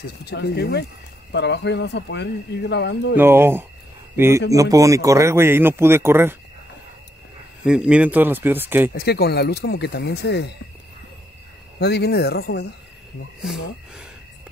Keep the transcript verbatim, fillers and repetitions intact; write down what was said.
Se escucha que ¿Sabes qué, güey? Para abajo ya no vas a poder ir, ir grabando. No, ni, no puedo ni correr, güey. Ahí no pude correr. Miren todas las piedras que hay. Es que con la luz como que también se... Nadie viene de rojo, ¿verdad? No. No.